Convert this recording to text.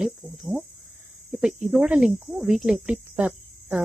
போதும். இப்போ இதோட லிங்க்கும் வீட்டில் எப்படி